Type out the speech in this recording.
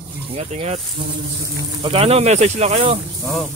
Ingat, ingat. Pagkano, message lang kayo. Oo.